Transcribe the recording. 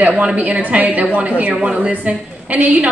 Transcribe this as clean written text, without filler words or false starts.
That want to be entertained, that want to hear and want to listen. And then, you know,